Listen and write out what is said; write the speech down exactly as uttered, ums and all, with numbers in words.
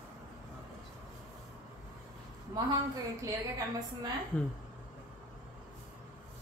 మొహం క్లియర్గా కనిపిస్తుందా?